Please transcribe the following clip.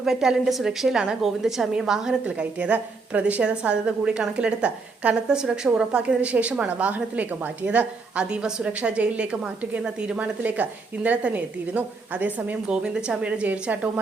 ബറ്റാലിയന്റെ സുരക്ഷയിലാണ് ഗോവിന്ദച്ചാമിയെ വാഹനത്തിൽ കയറ്റിയത്. പ്രതിഷേധ സാധ്യത കൂടി കണക്കിലെടുത്ത് കനത്ത സുരക്ഷ ഉറപ്പാക്കിയതിനു ശേഷമാണ് വാഹനത്തിലേക്ക് മാറ്റിയത്. അതീവ സുരക്ഷാ ജയിലിലേക്ക് മാറ്റുകയെന്ന തീരുമാനത്തിലേക്ക് ഇന്നലെ തന്നെ എത്തിയിരുന്നു. അതേസമയം ഗോവിന്ദച്ചാമിയുടെ ജയിൽ ചാട്ടവുമായി